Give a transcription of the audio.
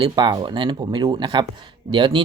รือเปล่านั้นผมไม่รู้นะครับ เดี๋ยวนี้